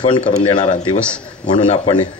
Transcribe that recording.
आठवण करून देणारा दिवस म्हणून आपण.